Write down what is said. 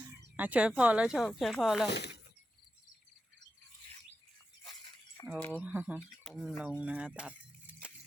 อ่ะช่วยพ่อแล้วโชคช่วยพ่อแล้ว โอ้ ก้มลงนะคะตัด